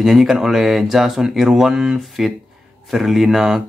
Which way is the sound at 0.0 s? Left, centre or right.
Centre.